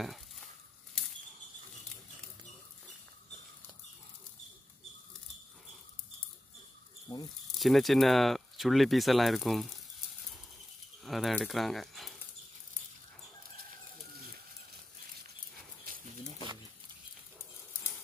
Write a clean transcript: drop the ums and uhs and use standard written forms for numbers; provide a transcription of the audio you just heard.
சின்ன சின்ன சுள்ளி பீஸெல்லாம் இருக்கும், அதான் எடுக்கிறாங்க.